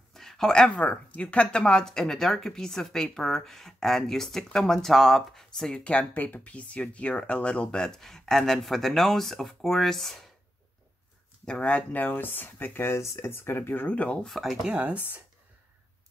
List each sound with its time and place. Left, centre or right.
0.1 s speech: centre
5.9 s speech: left; by 10.3 s centre
11.4 s speech: centre
14.2 s speech: centre
14.7 s speech: right